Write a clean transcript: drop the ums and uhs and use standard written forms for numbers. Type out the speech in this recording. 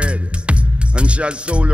And she has soul.